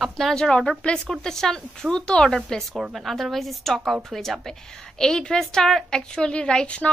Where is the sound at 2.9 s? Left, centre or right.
Centre.